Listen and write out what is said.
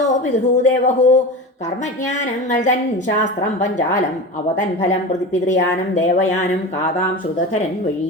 പിതൃഹു ദേവഹു. കർമ്മജ്ഞാനങ്ങൾ തൻ ശാസ്ത്രം പഞ്ചാലം അവതൻ ഫലം പിതൃയാനം ദേവയാനം കാതാം ശ്രുതധരൻ വഴി.